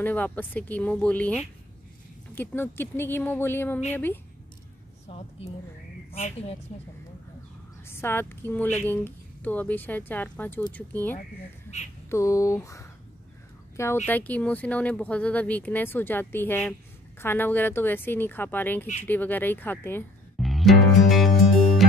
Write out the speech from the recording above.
उन्होंने वापस से कीमो बोली है। कितनी कीमो बोली है मम्मी अभी? 7 कीमो लगेंगी। आरटीमैक्स में चल रहा है। 7 कीमो लगेंगी, तो अभी शायद 4-5 हो चुकी हैं। तो क्या होता है कीमो से ना उन्हें बहुत ज़्यादा वीकनेस हो जाती है, खाना वगैरह तो वैसे ही नहीं खा पा रहे हैं, खिचड़ी वगैरह ही खाते हैं।